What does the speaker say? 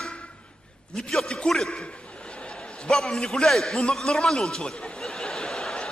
Не пьет, не курит, с бабами не гуляет. Ну, нормальный он человек.